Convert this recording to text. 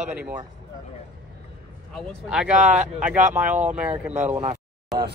Anymore. I got my All-American medal and I left.